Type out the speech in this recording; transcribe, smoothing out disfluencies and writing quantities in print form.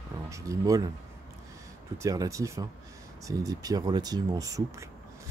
Alors je dis molle, tout est relatif, hein. C'est des pierres relativement souples.